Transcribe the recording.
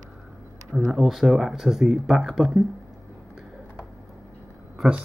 And that also acts as the back button. Press